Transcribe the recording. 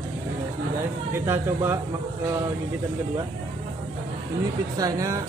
Guys, kita coba gigitan kedua. Ini pizzanya.